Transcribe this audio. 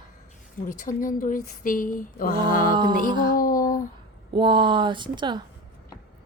우리 천년돌씨. 와, 근데 이거 와, 진짜.